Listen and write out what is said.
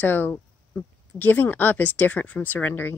So giving up is different from surrendering.